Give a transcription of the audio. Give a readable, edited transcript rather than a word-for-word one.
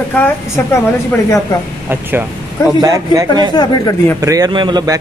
रखा है, सबका माइलेज बढ़ गया आपका। अच्छा, और बैक में अपडेट कर दिए। रेयर में मतलब बैक।